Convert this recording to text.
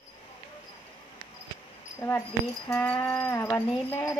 สวัสดีค่ะ วันนี้แม่